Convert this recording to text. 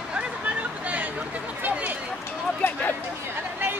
Oh, there's a man over there. You want to give him a ticket? I'll get them.